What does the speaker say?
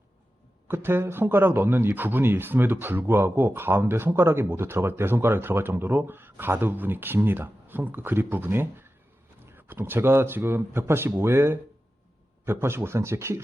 끝에 손가락 넣는 이 부분이 있음에도 불구하고 가운데 손가락이 모두 들어갈, 내 손가락이 들어갈 정도로 가드 부분이 깁니다. 그립 부분이. 보통 제가 지금 185에 185cm의 키,